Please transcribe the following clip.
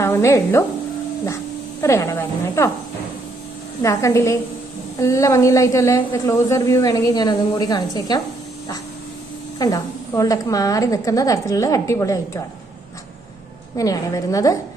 ആവുന്നേ ഉള്ളൂ. ഇതാ ഇത്രയാണ് വരുന്നത് കേട്ടോ. ഇതാ കണ്ടില്ലേ, നല്ല ഭംഗിയുള്ള ഐറ്റം അല്ലേ? ഇത് ക്ലോസർ വ്യൂ വേണമെങ്കിൽ ഞാൻ അതും കൂടി കാണിച്ചേക്കാം. കണ്ടോ, ഗോൾഡൊക്കെ മാറി നിൽക്കുന്ന തരത്തിലുള്ള അടിപൊളി ഐറ്റമാണ്. ഇങ്ങനെയാണ് വരുന്നത്.